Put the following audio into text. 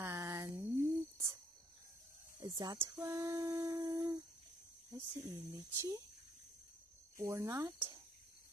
And that one, I see lychee or not?